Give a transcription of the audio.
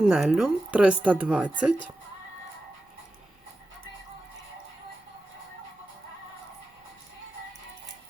Неллю 320.